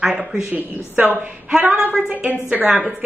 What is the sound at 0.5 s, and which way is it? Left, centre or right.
Speech, right.